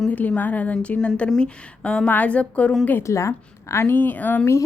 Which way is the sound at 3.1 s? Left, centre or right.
Left.